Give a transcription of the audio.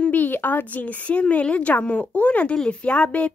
Bimbi, oggi insieme leggiamo una delle fiabe.